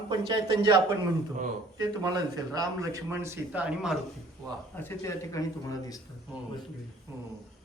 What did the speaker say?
पंचायतन जे आपण म्हणतो ते तुम्हाला दिसेल. राम, लक्ष्मण, सीता आणि मारुती असे त्या ठिकाणी तुम्हाला दिसतात बसलेले.